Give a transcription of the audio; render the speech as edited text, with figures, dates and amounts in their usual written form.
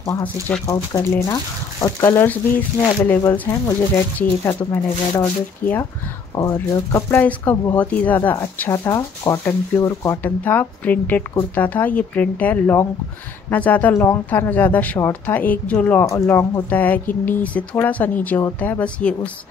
वहाँ से चेकआउट कर लेना। और कलर्स भी इसमें अवेलेबल्स हैं। मुझे रेड चाहिए था तो मैंने रेड ऑर्डर किया। और कपड़ा इसका बहुत ही ज़्यादा अच्छा था, cotton, pure cotton था, प्रिंटेड कुर्ता था। ये प्रिंट है, लॉन्ग ना ज़्यादा लॉन्ग था ना ज़्यादा शॉर्ट था। एक जो लॉन्ग होता है कि नी से थोड़ा सा नीचे होता है, बस ये उस।